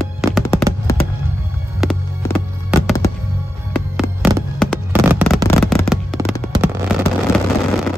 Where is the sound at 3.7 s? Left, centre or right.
Centre.